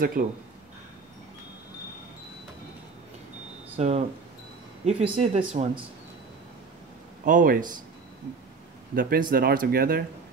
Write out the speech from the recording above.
A clue. So if you see this ones, always the pins that are together,